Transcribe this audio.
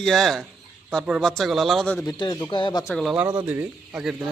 ইয়া তারপরে বাচ্চাগুলো আলাদা দিবি, ঢুকায় বাচ্চাগুলো আলাদা দিবি আগের দিন।